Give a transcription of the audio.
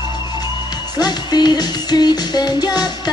Slide feet up the street, bend your back.